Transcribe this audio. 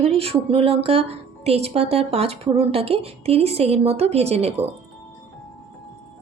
এবারে শুকনো লঙ্কা, তেজপাতার 5 ফোড়নটাকে 30 সেকেন্ড মতো ভেজে নেব।